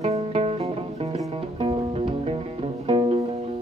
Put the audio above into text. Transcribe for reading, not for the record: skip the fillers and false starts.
(no speech)